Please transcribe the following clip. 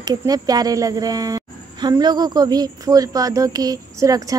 कितने प्यारे लग रहे हैं। हम लोगों को भी फूल पौधों की सुरक्षा।